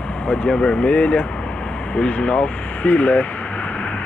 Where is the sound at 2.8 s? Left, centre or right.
Left.